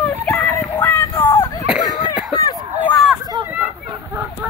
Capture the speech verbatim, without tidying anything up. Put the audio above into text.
¡Buscar huevo! ¡Huevo de Pascua!